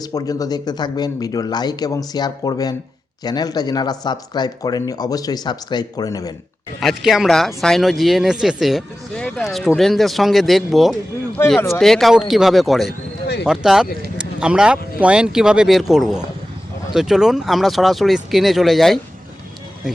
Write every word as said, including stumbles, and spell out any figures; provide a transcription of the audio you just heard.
পর্যন্ত দেখতে থাকবেন, ভিডিও লাইক এবং শেয়ার করবেন। চ্যানেলটা যেনারা সাবস্ক্রাইব করেননি, অবশ্যই সাবস্ক্রাইব করে নেবেন। আজকে আমরা সাইনো জিএনএসএসে স্টুডেন্টদের সঙ্গে দেখব যে স্টেক আউট কিভাবে করে, অর্থাৎ আমরা পয়েন্ট কিভাবে বের করব। তো চলুন, আমরা সরাসরি স্ক্রিনে চলে যাই।